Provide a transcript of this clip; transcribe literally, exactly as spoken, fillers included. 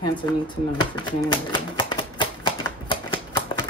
Cancer need to know for January?